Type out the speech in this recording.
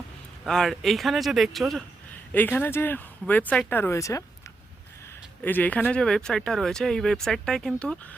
আর এইখানে যে দেখছো, এইখানে যে ওয়েবসাইটটা রয়েছে, এই যে এখানে যে ওয়েবসাইটটা রয়েছে, এই ওয়েবসাইটটায় কিন্তু